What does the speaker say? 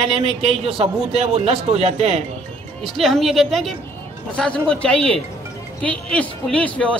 में कई जो सबूत है वो नष्ट हो जाते हैं। इसलिए हम ये कहते हैं कि प्रशासन को चाहिए कि इस पुलिस व्यवस्था।